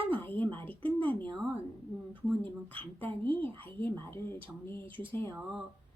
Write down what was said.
한 아이의 말이 끝나면 부모님은 간단히 아이의 말을 정리해 주세요.